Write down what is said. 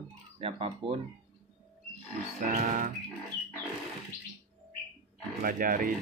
Siapapun bisa mempelajari.